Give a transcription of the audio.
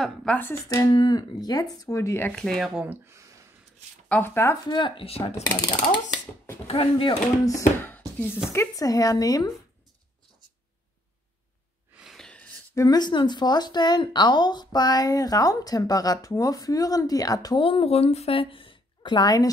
Was ist denn jetzt wohl die Erklärung? Auch dafür, ich schalte es mal wieder aus, können wir uns diese Skizze hernehmen. Wir müssen uns vorstellen, auch bei Raumtemperatur führen die Atomrümpfe kleine